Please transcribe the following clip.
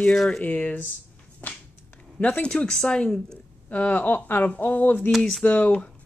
Here is nothing too exciting out of all of these, though.